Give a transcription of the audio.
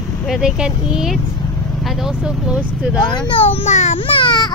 Where they can eat and also close to the... Oh no, Mama.